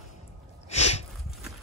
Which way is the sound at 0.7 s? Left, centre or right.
Left.